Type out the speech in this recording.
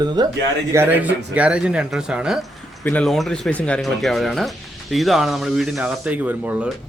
ഗ്യാരേജിന്റെ entrance ആണ്. പിന്നെ laundry സ്പേസും കാര്യങ്ങളൊക്കെ അവിടെയാണ്. ഇതാണ് നമ്മുടെ വീടിന്റെ അകത്തേക്ക് വരുമ്പോൾ.